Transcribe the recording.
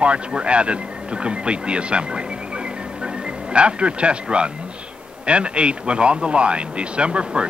Parts were added to complete the assembly. After test runs, N8 went on the line December 1st,